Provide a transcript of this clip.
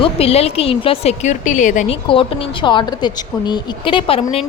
పిల్లలకి ఇంట్లో సెక్యూరిటీ లేదని కోర్టు నుంచి ఆర్డర్ తెచ్చుకుని ఇక్కడే పర్మనెంట్.